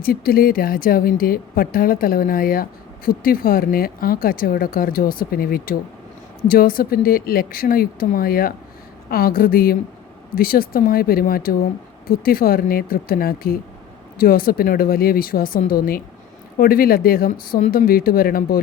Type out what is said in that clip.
ഈജിപ്തിലെ രാജാവിന്റെ പട്ടാളത്തലവനായ പുത്തിഫാറിന് ആ കച്ചവടക്കാർ ജോസഫിനെ വിറ്റു. ജോസഫിന്റെ ലക്ഷണയുക്തമായ ആകൃതിയും വിശ്വസ്തമായ പെരുമാറ്റവും പുത്തിഫാറിനെ തൃപ്തനാക്കി. ജോസഫിനോട് വലിയ വിശ്വാസം തോന്നി. ഒടുവിൽ അദ്ദേഹം സ്വന്തം വീട്ടുഭരണം പോലും.